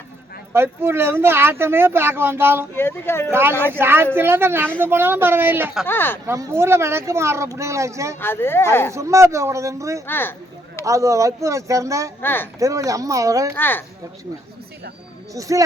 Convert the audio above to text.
வைப்பூர்ல இருந்து ஆட்டமே பார்க்க வந்தாலும் காலைல சார்ஜ் இல்லாத நடந்து போனாலும் பரவாயில்லை. நம்ம ஊர்ல விளக்கு மாறுற பிள்ளைங்களாச்சு, அது சும்மா போகக்கூடாது என்று அது வைப்பூரை சேர்ந்த திருமதி அம்மா அவர்கள் லட்சுமி சுசீலா.